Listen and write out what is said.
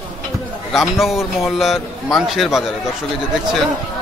রামনগর মহল্লার মাংসের বাজারে। দর্শক, এই যে দেখছেন।